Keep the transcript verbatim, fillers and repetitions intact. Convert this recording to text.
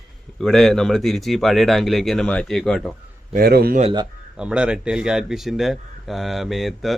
ഇവിടെ നമ്മൾ തിരിച്ച് ഈ പഴയ ടാങ്കിലേക്ക് തന്നെ മാറ്റിയേക്കാം കേട്ടോ. വേറെ ഒന്നുമല്ല, നമ്മുടെ റെഡ് ടെയിൽ കാറ്റ് ഫിഷിന്റെ മേത്ത്.